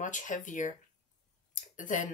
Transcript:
Much heavier than